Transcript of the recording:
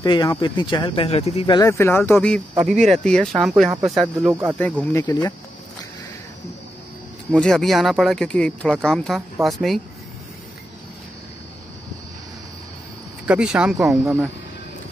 तो यहाँ पे इतनी चहल पहल रहती थी पहले, फ़िलहाल तो अभी भी रहती है। शाम को यहाँ पर शायद लोग आते हैं घूमने के लिए। मुझे अभी आना पड़ा क्योंकि थोड़ा काम था पास में ही। कभी शाम को आऊँगा मैं।